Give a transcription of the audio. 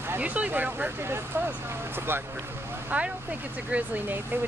Usually they don't let you this close. It's a black bear. I don't think it's a grizzly, Nate. They would.